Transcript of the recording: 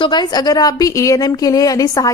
तो गाइज अगर आप भी ANM के लिए यानी सहायक।